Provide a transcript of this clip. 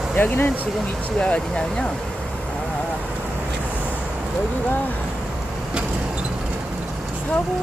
여기는 지금 위치가 어디냐면요. 여기가 서부.